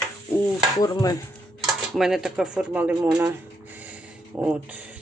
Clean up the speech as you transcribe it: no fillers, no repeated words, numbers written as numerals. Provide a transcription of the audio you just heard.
У форми, у мене така форма лимона. От.